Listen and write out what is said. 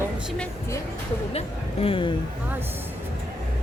너무 심해? 뒤에? 저 보면? 음. 아씨.